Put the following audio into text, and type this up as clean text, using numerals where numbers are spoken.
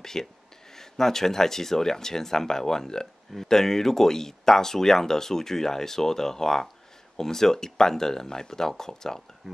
片。那全台其实有2300万人，等于如果以大数量的数据来说的话，我们是有一半的人买不到口罩的。